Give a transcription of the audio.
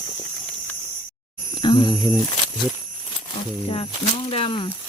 ยังเห็นเห็ด ออกจากน้องดำ